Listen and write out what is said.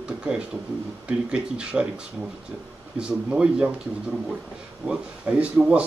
Такая, что вы перекатить шарик сможете из одной ямки в другой. Вот. А если у вас